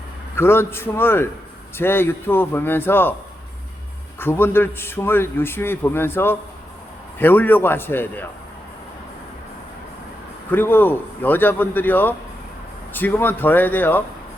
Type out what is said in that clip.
그런 춤을 제 유튜브 보면서 그분들 춤을 유심히 보면서 배우려고 하셔야 돼요. 그리고 여자분들이요, 지금은 더 해야 돼요.